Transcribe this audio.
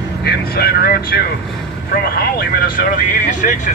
Inside row 2 from Holly, Minnesota, the 86 is.